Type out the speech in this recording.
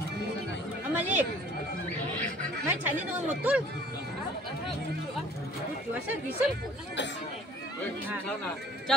Amalik. Mai cha·ani donga motol. Juasa gisim.